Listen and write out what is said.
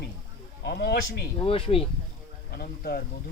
অমস্মি। অমস্মি। অনন্তর বধূ।